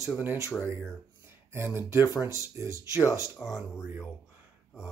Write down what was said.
Of an inch right here. And the difference is just unreal.